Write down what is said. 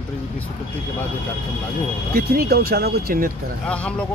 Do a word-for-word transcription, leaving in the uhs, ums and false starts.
जी की स्वीकृति के बाद ये कार्यक्रम लागू होगा। कितनी गौशाला को चिन्हित करा है? हम लोगों।